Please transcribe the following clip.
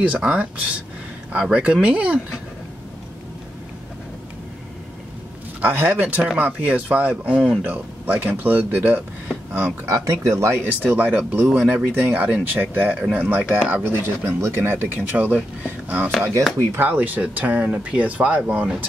I recommend. I haven't turned my PS5 on though, like, and plugged it up. I think the light is still light up blue and everything. I didn't check that or nothing like that. I really just been looking at the controller. So I guess we probably should turn the PS5 on and